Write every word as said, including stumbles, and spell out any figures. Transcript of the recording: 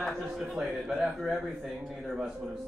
Mattress deflated, but after everything, neither of us would have.